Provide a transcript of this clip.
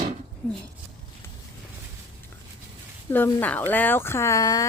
นี่เริ่มหนาวแล้วค่ะ